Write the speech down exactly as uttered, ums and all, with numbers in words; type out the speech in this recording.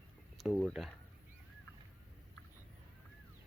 ওটা।